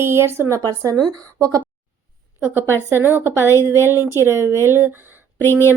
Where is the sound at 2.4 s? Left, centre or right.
Right.